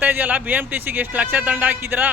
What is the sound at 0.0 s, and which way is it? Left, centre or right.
A man's voice, right.